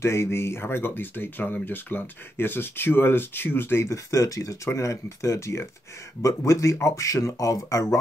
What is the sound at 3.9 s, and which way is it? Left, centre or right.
Speech, left.